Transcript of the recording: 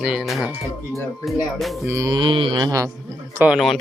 นี่นะครับ ไปกินแล้วเพิ่งแล้วได้ นะครับ ก็นอน